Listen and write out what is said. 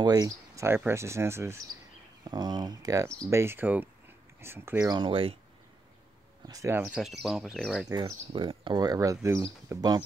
Way, tire pressure sensors, got base coat and some clear on the way. I still haven't touched the bumpers, they right there, but I'd rather do the bumper.